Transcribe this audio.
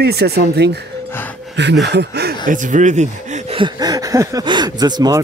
Please say something. No, it's breathing. Just mark.